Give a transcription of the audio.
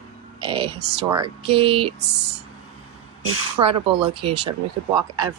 A historic gate. Incredible location. We could walk every.